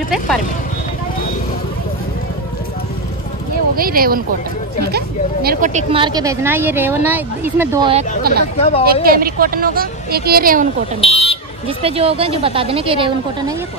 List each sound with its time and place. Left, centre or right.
3.7 s a woman's voice: right; by 7.9 s centre
7.9 s a woman's voice: right
8.5 s speech: centre
9.0 s a woman's voice: right
11.0 s speech: centre
11.6 s speech: centre